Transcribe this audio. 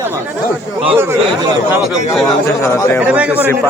50,000 টাকা বলতেছে।